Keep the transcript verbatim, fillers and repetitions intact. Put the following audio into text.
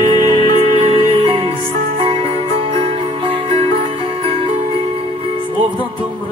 Словно дом.